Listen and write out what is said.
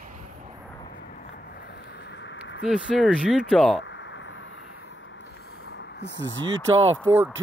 This here's Utah. This is Utah 14.